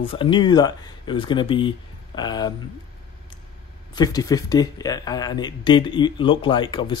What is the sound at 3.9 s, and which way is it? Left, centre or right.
Speech, centre.